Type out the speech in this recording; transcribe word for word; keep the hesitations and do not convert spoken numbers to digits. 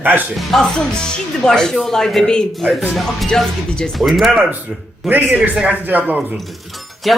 Her şey. Asıl şimdi başlıyor olay bebeğim diye Ayıp. böyle akacağız gideceğiz. Oyunlar var bir sürü. Ne gelirse gelsin cevaplamak zorundayız.